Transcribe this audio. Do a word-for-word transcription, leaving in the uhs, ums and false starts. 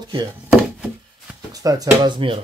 Кстати, о размерах.